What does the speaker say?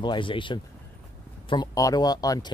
Civilization from Ottawa, Ontario.